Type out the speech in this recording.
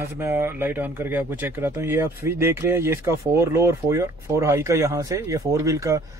से मैं light on करके आपको चेक कराता हूँ। ये आप स्विच देख रहे हैं, ये इसका 4 लो और 4 हाई का, यहाँ से ये 4 व्हील का।